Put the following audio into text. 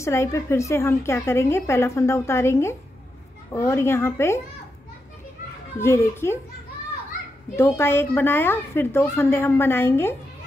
सिलाई पे फिर से हम क्या करेंगे, पहला फंदा उतारेंगे और यहाँ पे ये देखिए 2 का 1 बनाया, फिर 2 फंदे हम बनाएंगे।